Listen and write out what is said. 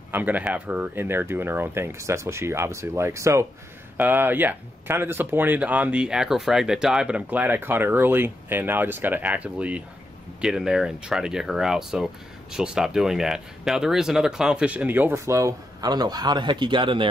I'm gonna have her in there doing her own thing because that's what she obviously likes. So yeah, kind of disappointed on the acrofrag that died, but I'm glad I caught it early, and now I just got to actively get in there and try to get her out so she'll stop doing that. Now there is another clownfish in the overflow. I don't know how the heck he got in there.